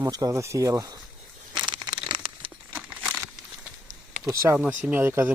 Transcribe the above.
Мочка засіяла. Тут ще одна сім'я, яка.